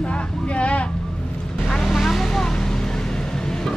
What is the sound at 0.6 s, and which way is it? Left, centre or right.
Vehicle, left.